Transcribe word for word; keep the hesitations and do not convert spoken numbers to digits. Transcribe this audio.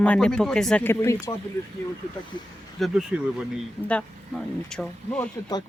У мене поки Помідорчики твої закипить. Падалішні, ось такі задушили вони їх. Да, ну нічого. Ну, оце так.